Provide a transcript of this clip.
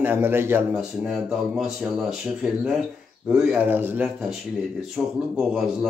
Əmələ gəlməsinə Dalmasiyalar, Şıxellər böyük ərazilər təşkil edir. Çoxlu boğazlar.